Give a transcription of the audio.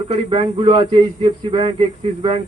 সরকারি ব্যাংকগুলো আছে, HDFC bank, Axis bank.